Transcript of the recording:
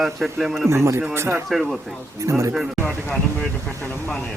చెట్లు ఏమైనా పెంచినామంటే అటు సైడ్ పోతాయి. మన సైడ్ వాటికి అన్నం పెట్టడం మానేయాలి.